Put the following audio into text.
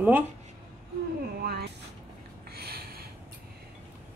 Mo? One.